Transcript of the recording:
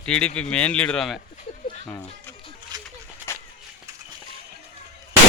TDP main leader ఆమె.